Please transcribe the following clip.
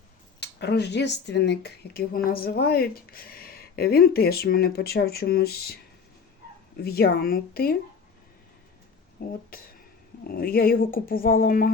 Рождественник, як його називають, він теж мене почав чомусь в'янути. От. Я його купувала в магазині.